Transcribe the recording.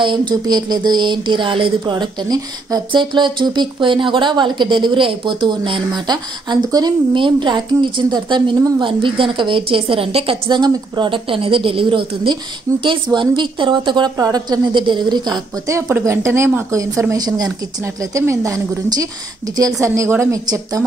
ఏం చూపించట్లేదు, ఏంటి రాలేదు ప్రోడక్ట్ అని వెబ్సైట్లో చూపించకపోయినా కూడా వాళ్ళకి డెలివరీ అయిపోతూ ఉన్నాయన్నమాట. అందుకని మేము ట్రాకింగ్ ఇచ్చిన తర్వాత మినిమం 1 వీక్ కనుక వెయిట్ చేశారంటే ఖచ్చితంగా మీకు ప్రోడక్ట్ అనేది డెలివరీ అవుతుంది. In case 1 week తర్వాత కూడా ప్రోడక్ట్ అనేది డెలివరీ కాకపోతే అప్పుడు వెంటనే మాకు ఇన్ఫర్మేషన్ కనుక ఇచ్చినట్లయితే మేము దాని గురించి డీటెయిల్స్ అన్నీ కూడా మీకు చెప్తాము.